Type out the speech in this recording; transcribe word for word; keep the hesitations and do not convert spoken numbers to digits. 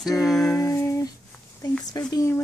Thanks for being with